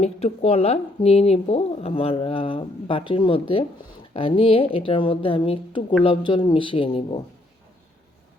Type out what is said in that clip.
একটু কলা নিয়ে নিব আমার বাটির মধ্যে, নিয়ে এটার মধ্যে আমি একটু গোলাপ জল মিশিয়ে নিব।